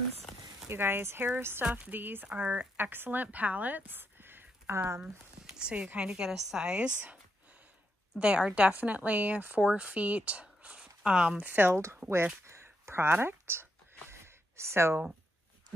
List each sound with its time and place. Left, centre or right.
0.7 s speech: right
1.6 s speech: right
2.2 s speech: right
2.8 s speech: right
5.0 s a sound: centre
5.9 s a woman's voice: centre
8.4 s speech: right
9.7 s speech: right
11.5 s speech: right
12.0 s a woman's voice: centre
12.4 s a sound: right
13.2 s speech: right
14.1 s a sound: right